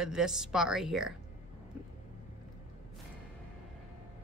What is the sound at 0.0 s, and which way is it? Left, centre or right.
Speech, centre.